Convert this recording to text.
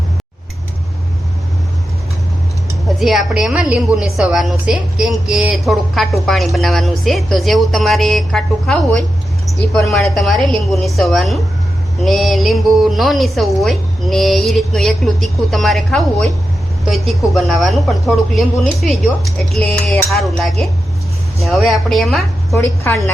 હજી આપણે એમાં લીંબુ નીસવવાનું છે, કેમ કે થોડુંક ખાટું પાણી બનાવવાનું છે. તો જેવું તમારે ખાટું ખાવું હોય એ પ્રમાણે તમારે લીંબુ નીસવવાનું, ને લીંબુ ન નીસવવું હોય ને એ રીતનું એકલું તીખું તમારે ખાવું હોય તો એ તીખું બનાવવાનું, પણ થોડુંક લીંબુ નીસવી ગયો એટલે સારું લાગે. ને હવે આપણે એમાં થોડીક ખાંડ.